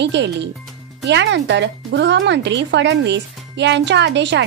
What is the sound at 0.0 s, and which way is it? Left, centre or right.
Speech, right.